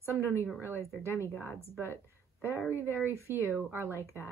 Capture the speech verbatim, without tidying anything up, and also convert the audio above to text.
Some don't even realize they're demigods, but very, very few are like that.